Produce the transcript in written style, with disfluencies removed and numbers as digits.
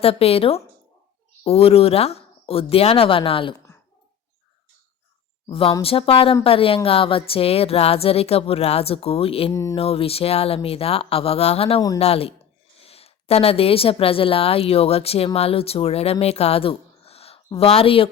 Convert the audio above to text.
పేరు ఊరూరా ఉద్యానవనాలు. వంశపారంపర్యంగా వచ్చే రాజరికపు రాజుకు ఎన్నో విషయాల మీద అవగాహన ఉండాలి. తన దేశ ప్రజల యోగక్షేమాలు చూడడమే కాదు, వారి యొక్క.